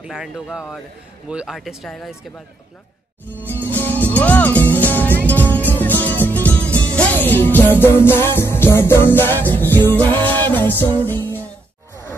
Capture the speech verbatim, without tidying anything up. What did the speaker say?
Band होगा और वो आर्टिस्ट आएगा इसके बाद अपना। Hey, you are my Sonia.